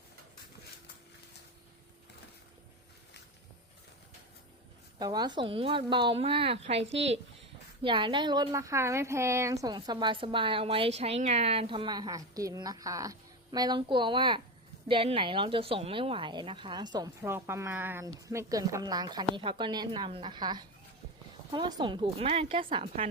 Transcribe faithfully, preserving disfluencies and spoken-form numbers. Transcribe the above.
แต่ว่าส่งงวดเบามากใครที่ อยากได้รถราคาไม่แพงส่งสบายๆเอาไว้ใช้งานทำมาหากินนะคะ ไม่ต้องกลัวว่าเดือนไหนเราจะส่งไม่ไหวนะคะ ส่งพอประมาณไม่เกินกำลังคันนี้เขาก็แนะนำนะคะ เพราะว่าส่งถูกมากแค่สามพัน